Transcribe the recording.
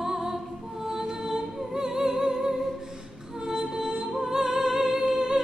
Follow me, come away.